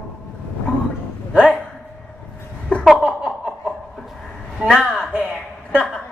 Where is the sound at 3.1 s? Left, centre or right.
Centre.